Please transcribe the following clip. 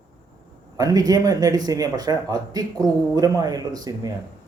വൻ വിജയം നേടിയ സിനിമയാണ്. പക്ഷേ അതിക്രൂരമായുള്ളൊരു സിനിമയാണ്.